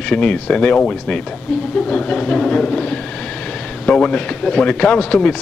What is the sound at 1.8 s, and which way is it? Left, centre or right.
Train, centre.